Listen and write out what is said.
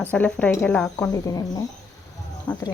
ಮಸಾಲೆ ಫ್ರೈಗೆಲ್ಲ ಹಾಕ್ಕೊಂಡಿದ್ದೀನಿ ಎಣ್ಣೆ. ಆದರೆ.